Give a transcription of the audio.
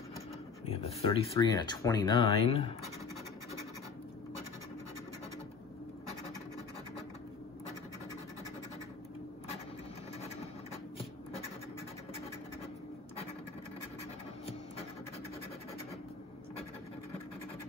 We have a 33 and a 29.